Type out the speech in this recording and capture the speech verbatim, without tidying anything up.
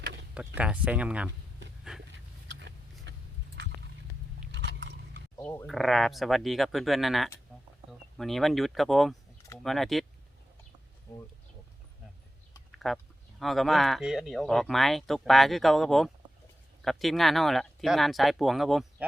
ประกาศใส่งามๆกราบสวัสดีครับเพื่อนๆนะนะ วันนี้วันหยุดครับผม วันอาทิตย์ ครับเฮาก็มา ออกไม้ตกปลาคือเก่าครับผม กับทีมงานเฮาละทีมงานสายป่วงครับผม